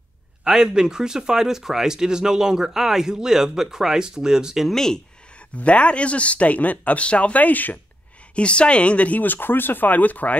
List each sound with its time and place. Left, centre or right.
0.4 s speech: centre
4.7 s speech: centre
5.6 s speech: left
8.4 s speech: left